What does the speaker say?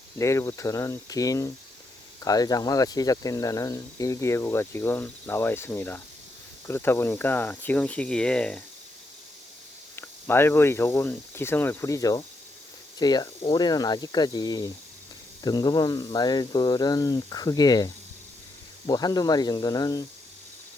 내일부터는 긴 가을 장마가 시작된다는 일기예보가 지금 나와 있습니다. 그렇다 보니까 지금 시기에 말벌이 조금 기성을 부리죠. 저희 올해는 아직까지 등검은 말벌은 크게 뭐 한두 마리 정도는.